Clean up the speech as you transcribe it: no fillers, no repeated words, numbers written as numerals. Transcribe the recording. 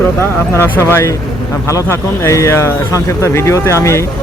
শ্রোতা, আপনারা সবাই ভালো থাকুন। এই সংক্ষিপ্ত ভিডিওতে আমি